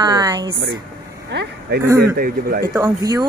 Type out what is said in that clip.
Nice. Ay, nandiyan tayo, Jubalay. Ito ang view.